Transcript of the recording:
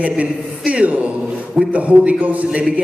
Had been filled with the Holy Ghost and they began.